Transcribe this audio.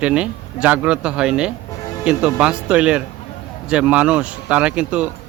ওঠেনি, জাগ্রত হয়নি, কিন্তু বাঁশতৈলের যে মানুষ তারা কিন্তু